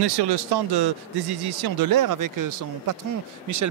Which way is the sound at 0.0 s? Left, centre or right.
Right.